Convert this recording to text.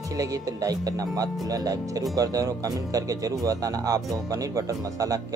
अच्छी लगी तो लाइक करना मत भूलना, लाइक जरूर कर देना और कमेंट करके जरूर बताना आप लोगों को पनीर बटर मसाला।